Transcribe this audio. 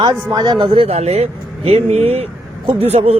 आज माझ्या नजरेत आले. हे मी खूप दिवसापासून.